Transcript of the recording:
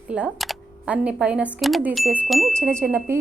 ఇలా అన్ని పైన స్కిన్ తీసేసుకొని చిన్న చిన్న.